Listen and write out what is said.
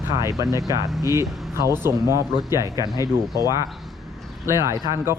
ถ่ายบรรยากาศที่เขาส่งมอบรถใหญ่กันให้ดู เพราะว่า หลาย ๆ ท่านก็